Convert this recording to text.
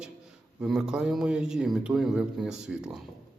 Вимикаємо її, імітуємо вимкнення світла.